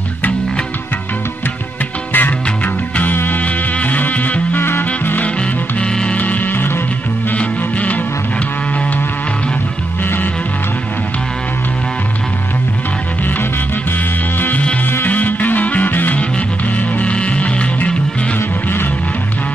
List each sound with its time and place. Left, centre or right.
2.1 s music: left
4.6 s music: left
6.1 s music: left
6.5 s music: left
7.3 s music: left
15.0 s music: left
15.9 s music: left
16.2 s music: left